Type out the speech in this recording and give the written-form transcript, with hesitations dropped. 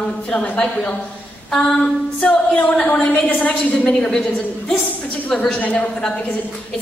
Fit on my bike wheel. So, you know, when I made this, and I actually did many revisions, and this particular version I never put up because it's